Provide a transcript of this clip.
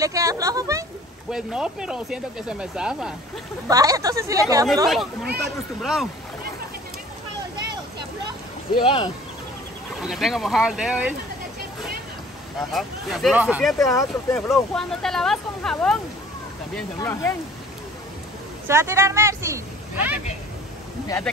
¿Le queda flojo, pues? Pues no, pero siento que se me zafa. Vaya, entonces sí le queda flojo. Como no está acostumbrado. Es porque se me ha mojado el dedo, se afloja. Sí, va. Porque tengo mojado el dedo, ¿eh? Ajá. Se afloja. Se siente, ajá, que tiene flojo. Cuando te lavas con jabón. También se afloja. También. ¿Se va a tirar, Mercy? Fíjate.